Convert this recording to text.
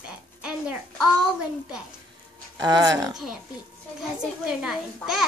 And they're all in bed. Because we can't be. Because if they're not in bed.